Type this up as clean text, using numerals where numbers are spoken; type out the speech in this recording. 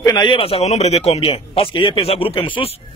Na ye bazalaka nombre de combien? Parce que ye mpe eza groupe mosusu.